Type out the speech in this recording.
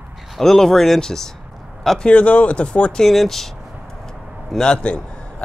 A little over 8 inches. Up here though, at the 14-inch, nothing.